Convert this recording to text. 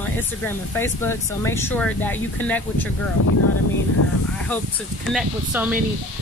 On Instagram and Facebook. So make sure that you connect with your girl. You know what I mean? I hope to connect with so many.